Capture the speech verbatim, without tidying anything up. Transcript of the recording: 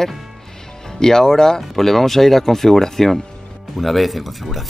Y ahora pues le vamos a ir a configuración. Una vez en configuración,